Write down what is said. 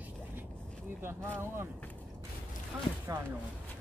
Kiitos, mä huomenna. Haiskaa, jongens.